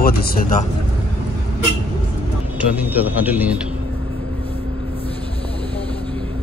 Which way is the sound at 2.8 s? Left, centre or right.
Centre.